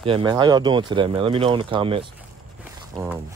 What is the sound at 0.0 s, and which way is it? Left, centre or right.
Speech, centre.